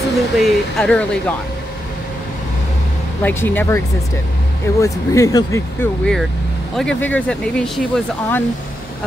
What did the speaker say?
Absolutely, utterly gone. Like she never existed. It was really weird. All I can figure is that maybe she was on a